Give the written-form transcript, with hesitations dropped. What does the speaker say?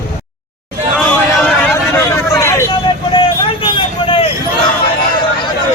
ರಾಜೀನಾಮೆ ಕೊಡಿ, ರಾಜೀನಾಮೆ ಕೊಡಿ.